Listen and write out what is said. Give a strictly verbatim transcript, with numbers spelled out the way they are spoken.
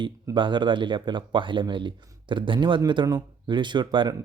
बाजारात आलेली आपल्याला पाहायला मिळाली. तर धन्यवाद मित्रांनो, व्हिडिओ शेवट पार.